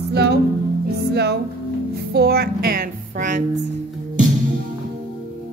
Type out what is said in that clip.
Slow, slow, four and front.